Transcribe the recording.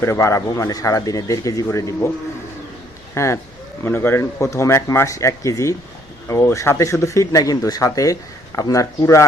করে বাড়াবো, মানে সারাদিনে 1.5 কেজি করে দিব। হ্যাঁ, মনে করেন প্রথম এক মাস 1 কেজি, ও সাথে শুধু ফিড না কিন্তু সাথে আপনার কুড়া।